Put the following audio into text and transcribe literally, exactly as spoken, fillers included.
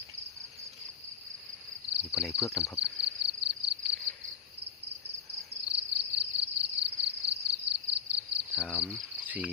มีปลาไหลเพือกนำครับ สามสี่